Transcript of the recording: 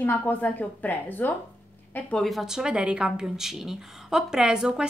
Ultima cosa che ho preso, e poi vi faccio vedere i campioncini. Ho preso